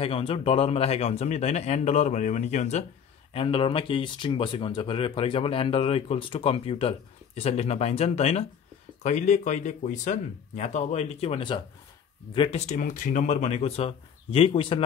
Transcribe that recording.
राखेका हुन्छौँ? डलरमा राखेका हुन्छौँ नि त, होइन? एन डलर भन्यो भने के हुन्छ? एन डलरमा केही स्ट्रिङ बसेको हुन्छ। For example, n dollar equals to computer, यसरी लेख्न पाइन्छ नि त, होइन? कहिले कहिले क्वेसन यहाँ त अब अहिले के भनेछ? Greatest among three number भनेको छ। यही क्वेसनलाई।